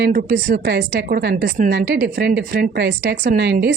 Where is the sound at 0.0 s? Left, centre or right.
Right.